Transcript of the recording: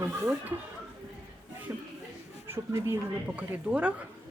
Роботи, щоб не бігали по коридорах.